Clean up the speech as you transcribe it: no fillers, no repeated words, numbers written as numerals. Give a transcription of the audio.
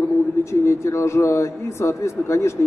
Увеличение тиража и, соответственно, конечно,